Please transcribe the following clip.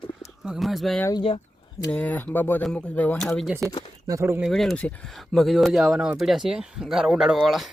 બાકી મહેશભાઈ આવી ગયા ને બાબા તો મુકેશભાઈ વાહે આવી ગયા છે ને થોડુંક મેં વીણેલું છે. બાકી જો હજી આવા નવા પડ્યા છે ગારા ઉડાડવાવાળા.